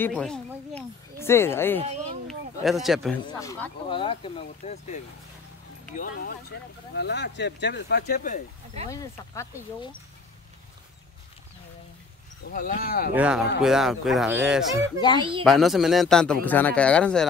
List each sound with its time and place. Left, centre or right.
0.0 s speech: centre
1.8 s speech: centre
2.2 s a sound: centre
3.3 s speech: centre; by 8.4 s left
8.8 s speech: centre
12.5 s speech: left
13.1 s a man's voice: centre
15.1 s speech: centre
15.4 s a man's voice: centre